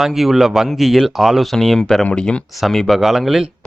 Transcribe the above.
வாங்கியுள்ள வங்கியில் ஆலோசனையும் பெற முடியும். சமீப காலங்களில்.